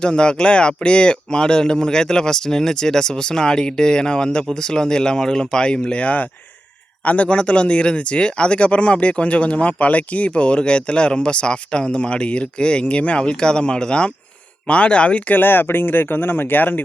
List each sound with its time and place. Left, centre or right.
0.0 s speech: left
7.0 s speech: left
7.3 s speech: left
14.7 s speech: left
16.5 s speech: left